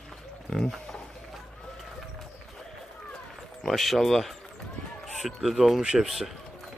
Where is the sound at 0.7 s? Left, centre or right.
Centre.